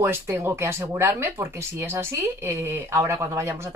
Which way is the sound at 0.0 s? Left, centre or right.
Right.